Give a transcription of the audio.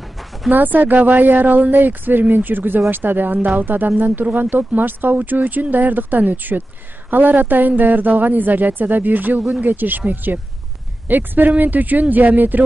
НАСА Гавайи аралында эксперимент жүргүзө баштады. Анда алты адамдан турган топ Марска учуу үчүн даярдыктан өтүшөт. Алар атайын даярдалган изоляцияда бир жыл күн кечиришмекчи. Эксперимент үчүн диаметри.